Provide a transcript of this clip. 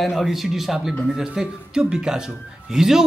अघि सिडी साहबले भने जस्तै त्यो विकास हो। हिजो।